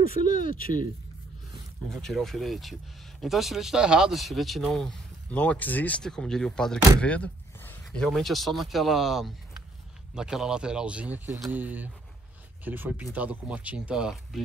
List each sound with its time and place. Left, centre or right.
0.0 s speech: left
1.5 s speech: centre